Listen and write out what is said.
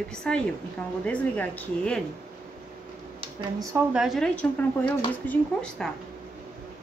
Que saiu. Então, eu vou desligar aqui ele pra me soldar direitinho, pra não correr o risco de encostar.